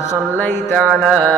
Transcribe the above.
صليت على.